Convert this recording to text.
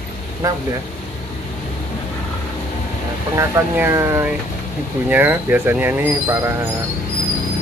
Enak, Bun, ya. Nah, pengakuannya ibunya biasanya ini para.